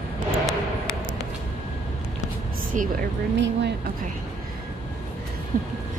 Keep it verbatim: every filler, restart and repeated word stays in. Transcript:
See where Remy went? Okay.